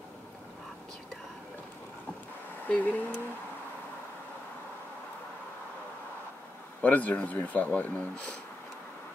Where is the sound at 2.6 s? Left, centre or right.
Left.